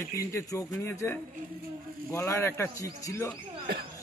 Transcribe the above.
তিনটে চোখ নিয়েছে, গলার একটা চিক ছিল।